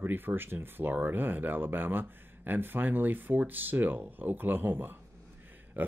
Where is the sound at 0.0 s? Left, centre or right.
Right.